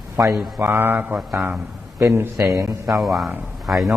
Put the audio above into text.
ไฟฟ้าก็ตาม เป็นแสงสว่างภายน